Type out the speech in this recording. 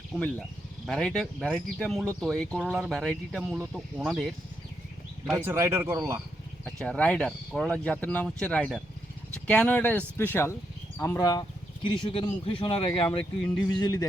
কুমিল্লা। ভ্যারাইটিটা মূলত, এই করলার ভ্যারাইটিটা মূলত ওনাদের। এটা হচ্ছে রাইডার করলা। আচ্ছা, রাইডার করলার জাতের নাম হচ্ছে রাইডার। আচ্ছা, কেন এটা স্পেশাল আমরা কৃষকের মুখে শোনার আগে আমরা একটু ইন্ডিভিজুয়ালি।